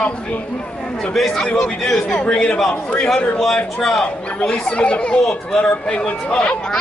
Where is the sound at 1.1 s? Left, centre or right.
Centre; by 3.1 s left.